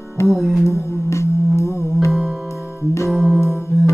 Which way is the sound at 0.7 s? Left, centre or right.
Left.